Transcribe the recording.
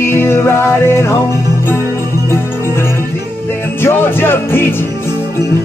Right at home. Them Georgia peaches.